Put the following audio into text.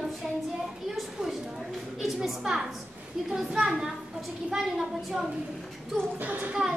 Wszędzie i już późno. Idźmy spać. Jutro z rana, w oczekiwaniu na pociągi, tu w poczekalni.